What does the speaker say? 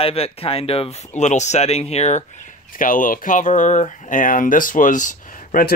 Private kind of little setting here. It's got a little cover, and this was rented.